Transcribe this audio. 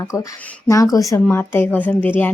నా కోసం, మా అత్తయ్య కోసం బిర్యానీ.